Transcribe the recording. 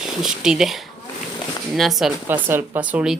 ಇಷ್ಟಿದೆ, ಇನ್ನು ಸ್ವಲ್ಪ ಸ್ವಲ್ಪ ಸುಳಿ.